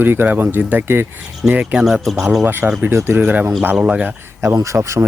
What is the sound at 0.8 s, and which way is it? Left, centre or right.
Speech, right.